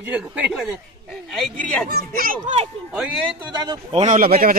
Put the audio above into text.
आई गिरी आची। ओए, तो दादू। ओना उला बच्चा।